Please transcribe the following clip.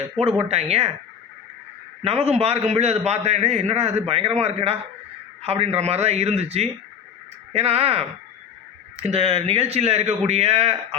போடு போட்டாங்க. நமக்கும் பார்க்கும்பொழுது அது பார்த்தேன், என்னடா அது பயங்கரமாக இருக்கேடா அப்படின்ற மாதிரி தான் இருந்துச்சு. ஏன்னா இந்த நிகழ்ச்சியில் இருக்கக்கூடிய